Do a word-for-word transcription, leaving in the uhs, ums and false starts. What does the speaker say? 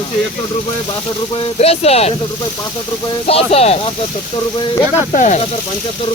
एकसष्ट रुपये, बासष्ट रुपये, त्रेसष्ट. त्रेसष्ट रुपये, पासष्ट रुपये, सहासष्ट. सहासष्ट, सत्तर रुपये, एकाहत्तर. एकाहत्तर, पंच्याहत्तर.